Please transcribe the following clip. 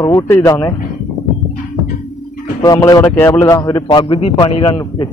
Root ഇതാണ്. ഇപ്പോൾ നമ്മളിവിടെ കേബിൾ ഇതാ ഒരു പകുതി പണിയിലാണ്.